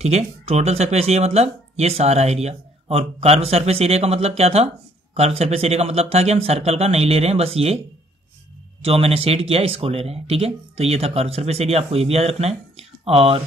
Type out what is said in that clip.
ठीक है, total surface area मतलब ये सारा एरिया, और curve surface area का मतलब क्या था? Curve surface area का मतलब था कि हम सर्कल का नहीं ले रहे हैं, बस ये जो मैंने सेट किया है इसको ले रहे हैं। ठीक है, तो ये था curve surface area, आपको ये भी याद रखना है। और